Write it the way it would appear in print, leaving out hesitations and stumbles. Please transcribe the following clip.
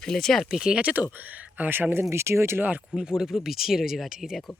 ফেলেছে আর পেকে গেছে তো, আর সামনের দিন বৃষ্টি হয়েছিল আর কুল পড়ে পুরো বিছিয়ে রয়েছে গাছে। এই দেখো।